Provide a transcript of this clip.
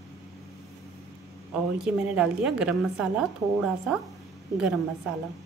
और ये मैंने डाल दिया गरम मसाला, थोड़ा सा गरम मसाला।